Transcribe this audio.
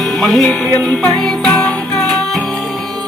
ไม่เปลี่ยนไปตามกาล